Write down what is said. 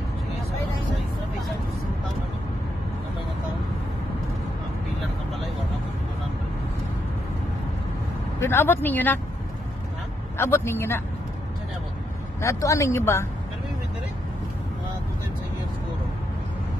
Sige, sa taon ano? Napay nga taon. Ang pilar ka balay, wala ko 100. Pero abot ninyo na. Ha? Abot ninyo na. Saan abot? Natuan ninyo ba? Pero may dire. Mga 2 times a year siguro.